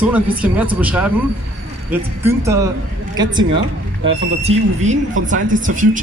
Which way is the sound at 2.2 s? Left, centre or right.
Centre.